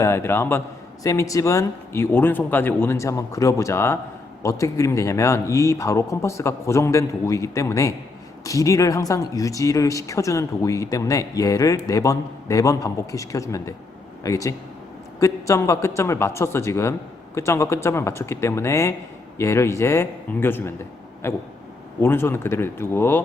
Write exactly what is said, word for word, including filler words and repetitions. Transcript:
얘들아. 한번 쌤이 찝은 이 오른손까지 오는지 한번 그려보자. 어떻게 그리면 되냐면 이 바로 컴퍼스가 고정된 도구이기 때문에 길이를 항상 유지를 시켜주는 도구이기 때문에 얘를 네 번, 네 번 반복해 시켜주면 돼. 알겠지? 끝점과 끝점을 맞췄어, 지금. 끝점과 끝점을 맞췄기 때문에 얘를 이제 옮겨주면 돼. 아이고, 오른손은 그대로 놔두고.